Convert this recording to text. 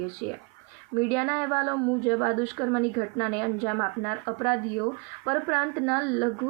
છીએ. મીડિયાના અહેવાલો મુજબ, આ દુષ્કર્મની ઘટનાને અંજામ આપનાર અપરાધીઓ પરપ્રાંતના લઘુ.